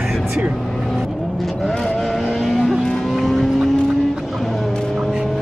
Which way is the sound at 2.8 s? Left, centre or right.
Centre.